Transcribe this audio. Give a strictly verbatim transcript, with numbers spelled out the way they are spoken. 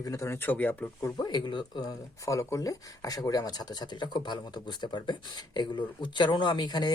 বিভিন্ন ধরনের ছবি আপলোড করব। এগুলো ফলো করলে আশা করি আমার ছাত্রছাত্রীরা খুব ভালো মতো বুঝতে পারবে। এগুলোর উচ্চারণও আমি এখানে।